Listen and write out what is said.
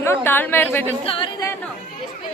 ತಾಳ್ಮೆ ಇರ್ಬೇಕಂತ.